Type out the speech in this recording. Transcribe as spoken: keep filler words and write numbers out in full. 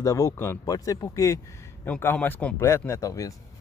Da Volcano. Pode ser porque é um carro mais completo, né? Talvez.